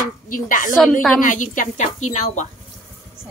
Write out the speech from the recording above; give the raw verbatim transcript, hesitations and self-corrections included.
ยิงดะเลยหรือยังไงยิงจำจับกินเอาบ่